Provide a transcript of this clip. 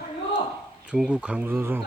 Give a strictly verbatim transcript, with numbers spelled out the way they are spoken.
중국 강서성.